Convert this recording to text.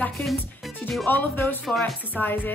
Seconds to do all of those 4 exercises.